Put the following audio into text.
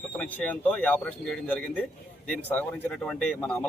కృత నిశ్చయంతో ఈ ఆపరేషన్ చేయడం జరిగింది. దీనికి సహకరించినటువంటి మన అమల.